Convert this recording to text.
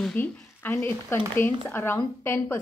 Hindi, and it contains around 10%